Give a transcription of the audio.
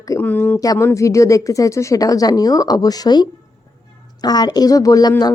কেমন ভিডিও দেখতে চাইছো সেটাও জানিও অবশ্যই। আর এই যে বললাম না।